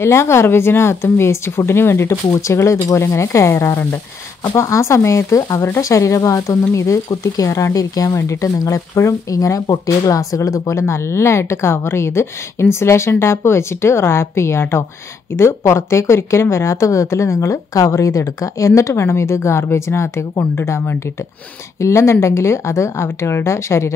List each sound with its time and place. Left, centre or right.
0.0 s a woman's voice: left